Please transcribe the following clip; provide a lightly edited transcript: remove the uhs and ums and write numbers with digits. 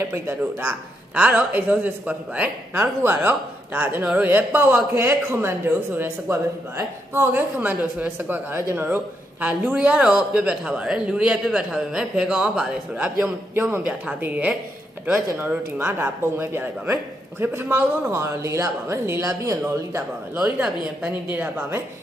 ပရိသတ်တို့ဒါကတော့ Exorcist Squad ဖြစ်ပါတယ်။နောက်တစ်ခုကတော့ဒါကျွန်တော်တို့ရဲ့ Power Care Commando ဆိုတဲ့ squad ပဲဖြစ်ပါတယ်။ Power Care Commando ဆိုတဲ့ squad ကတော့ကျွန်တော်တို့ဒါလူတွေကတော့ပြပြထားပါတယ်။လူတွေကပြပြထားပေမဲ့ဘယ်ကောင်ကပါလဲဆိုတာပြောပြောမပြထားသေးတဲ့အတွက်ကျွန်တော်တို့ဒီမှာဒါပုံပဲပြလိုက်ပါမယ်။ Okay ပထမဆုံးတော့ကတော့လေလာပါမယ်။လေလာပြီးရင် Lolita ပါမယ်။ Lolita ပြီးရင် Benedetta ပါမယ်။